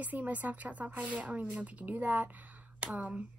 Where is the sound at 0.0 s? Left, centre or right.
Right.